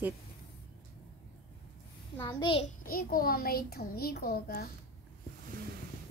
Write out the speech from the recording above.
媽咪，呢個係咪同呢個㗎？